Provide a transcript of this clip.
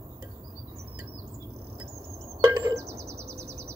(no speech)